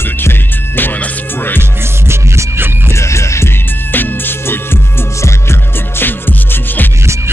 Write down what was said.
The K, one I spray. Yeah, hating fools for you fools. I got them tools.